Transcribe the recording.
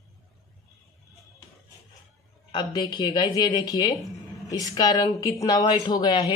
अब देखिए गाइस, ये देखिए इसका रंग कितना वाइट हो गया है।